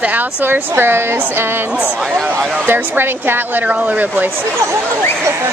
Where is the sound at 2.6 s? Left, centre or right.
Right.